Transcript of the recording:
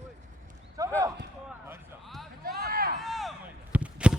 잡아.